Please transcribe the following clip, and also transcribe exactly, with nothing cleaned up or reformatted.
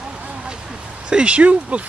See, shoe.